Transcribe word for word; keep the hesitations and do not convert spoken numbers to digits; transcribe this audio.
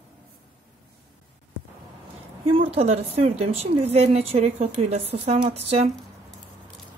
Yumurtaları sürdüm. Şimdi üzerine çörek otuyla susam atacağım.